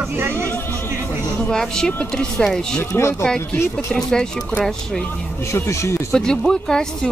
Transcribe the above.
Ну, вообще потрясающе. Ой, какие потрясающие украшения. Еще тысячи есть. Под любой костюм.